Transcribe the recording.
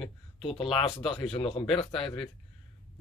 Tot de laatste dag is er nog een bergtijdrit.